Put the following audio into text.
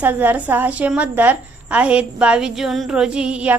600 मतदार आहेत. 22 जून रोजी या.